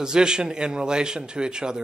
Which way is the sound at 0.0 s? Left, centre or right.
Centre.